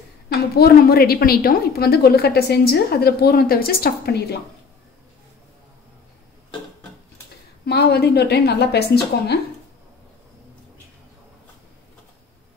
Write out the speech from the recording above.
நம்ம பூரணமும் ரெடி பண்ணிட்டோம். இப்போ வந்து கொழுக்கட்டை செஞ்சு அதில் பூரணத்தை வச்சு ஸ்டஃப் பண்ணிடலாம். மாவு வந்து இன்னொரு டைம் நல்லா பிசைஞ்சுக்கோங்க.